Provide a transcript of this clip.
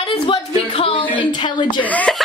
That is what we call intelligence.